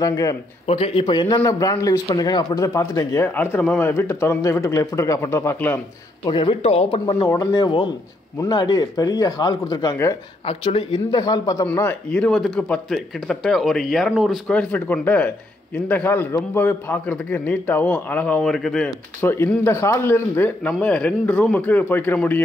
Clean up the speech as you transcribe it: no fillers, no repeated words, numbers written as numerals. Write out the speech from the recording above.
தாங்க. ஓகே, இப்போ என்னென்ன பிராண்டில் யூஸ் பண்ணிருக்காங்க அப்படின்றத பார்த்துட்டீங்க. அடுத்து நம்ம வீட்டை திறந்து வீட்டுக்குள்ளே எப்படி இருக்கா அப்படின்றத பார்க்கலாம். ஓகே, வீட்டை ஓப்பன் பண்ண உடனேவும் முன்னாடி பெரிய ஹால் கொடுத்துருக்காங்க. ஆக்சுவலி இந்த ஹால் பார்த்தோம்னா 20க்கு 10, கிட்டத்தட்ட ஒரு 200 ஸ்கொயர் ஃபீட் கொண்ட இந்த ஹால் ரொம்பவே பார்க்குறதுக்கு நீட்டாகவும் அழகாகவும் இருக்குது. ஸோ இந்த ஹாலிலிருந்து நம்ம 2 ரூமுக்கு போய்க்கிற முடியும்.